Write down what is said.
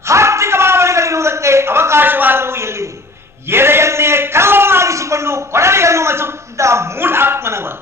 ಹಾರ್ದಿಕ ಭಾವನೆಗಳಿರುವುದಕ್ಕೆ ಅವಕಾಶವಾದರೂ ಎಲ್ಲಿದೆ? ಎದೆಯನ್ನೇ ಕಲ್ಲನ್ನಾಗಿಸಿಕೊಂಡು ಕೊಡಲಿಯನ್ನು ಮಸುತ್ತಿದ್ದ ಮೂಢಾತ್ಮನವ.